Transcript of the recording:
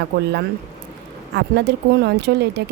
করলাম। আপনাদের কোন অঞ্চলে এটাকে